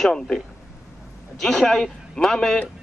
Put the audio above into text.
Dzisiaj mamy